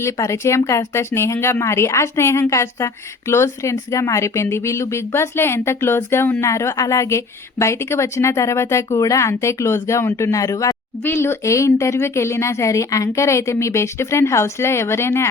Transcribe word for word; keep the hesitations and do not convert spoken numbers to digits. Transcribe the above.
పరిచయం కాస్త స్నేహంగా మారి ఆ స్నేహం కాస్త క్లోజ్ ఫ్రెండ్స్గా మారిపోయింది. వీళ్ళు బిగ్ బాస్లో ఎంత క్లోజ్గా ఉన్నారో అలాగే బయటికి వచ్చిన తర్వాత కూడా అంతే క్లోజ్గా ఉంటున్నారు. వీళ్ళు ఏ ఇంటర్వ్యూకి వెళ్ళినా సరే యాంకర్ అయితే మీ బెస్ట్ ఫ్రెండ్ హౌస్లో ఎవరైనా.